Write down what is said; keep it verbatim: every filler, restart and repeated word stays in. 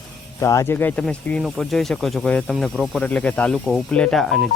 તો આ જે ગાય તમે સ્ક્રીન ઉપર જોઈ શકો છો કે તમને પ્રોપર એટલે કે તાલુકો ઉપલેટા અને.